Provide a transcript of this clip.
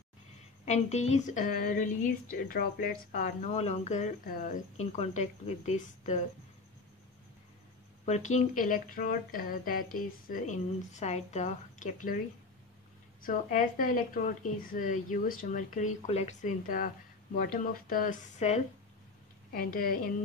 And these released droplets are no longer in contact with the working electrode that is inside the capillary. So as the electrode is used, mercury collects in the bottom of the cell, and in